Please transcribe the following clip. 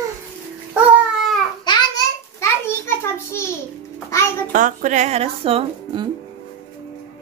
우와. 나는 이거 접시. 나 이거 접시. 아, 그래, 알았어. 응.